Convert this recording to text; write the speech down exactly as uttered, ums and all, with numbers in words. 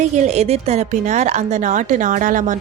எதிர்த்தரப்பினர் அந்த நாட்டு நாடாளுமன்ற.